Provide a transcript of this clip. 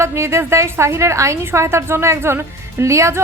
নির্দেশ দেয় সাহিলের আইনি সহায়তার জন্য একজন লিয়াজো।